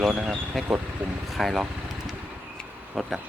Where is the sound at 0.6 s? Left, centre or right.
Centre.